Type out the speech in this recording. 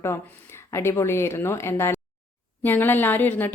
കേട്ടോ. അടിപൊളിയായിരുന്നു. എന്തായാലും ഞങ്ങളെല്ലാവരും ഇരുന്നിട്ട്.